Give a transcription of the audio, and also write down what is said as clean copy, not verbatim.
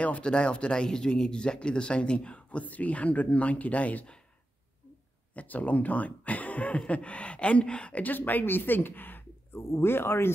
After day after day, he's doing exactly the same thing for 390 days. That's a long time. And it just made me think, we are in